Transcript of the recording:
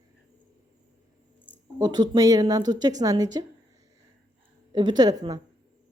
O tutma yerinden tutacaksın anneciğim. Öbür tarafına.